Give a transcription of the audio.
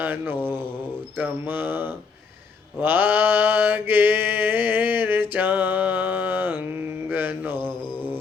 નોતમ વાગે ચાંગનો.